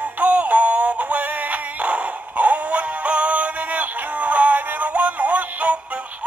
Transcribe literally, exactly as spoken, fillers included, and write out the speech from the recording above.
Jingle all the way. Oh, what fun it is to ride in a one-horse open sleigh.